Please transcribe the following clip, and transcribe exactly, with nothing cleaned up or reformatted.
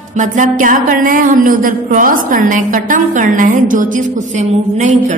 मतलब क्या करना है, हमने उधर क्रॉस करना है, कटम करना है जो चीज खुद से मूव नहीं करती।